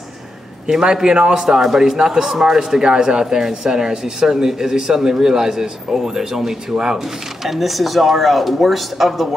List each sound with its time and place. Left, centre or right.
0.7 s a man's voice: centre
1.6 s speech: centre
2.0 s a man's voice: right
7.4 s speech: centre